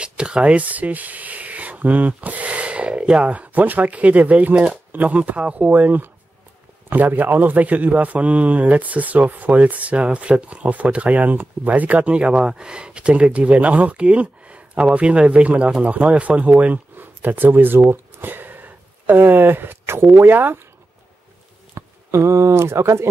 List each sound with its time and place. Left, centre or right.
0.0 s a man's voice: right
21.7 s speech: right